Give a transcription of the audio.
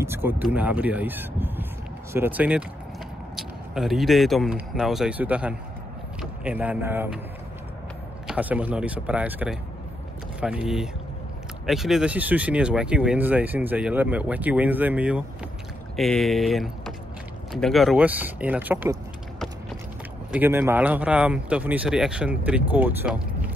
Iets kon doen daar by die huis, sodat sy net 'n rede het om na ons huis toe te gaan. En dan gaan sy mos nou die surprise kry van die, actually, dis nie sushi nie, is Wacky Wednesday, sien sy julle met Wacky Wednesday meal en ek dink 'n roos en 'n chocolate. Ek het my ma gevra om Tiffany se reaction te record, so.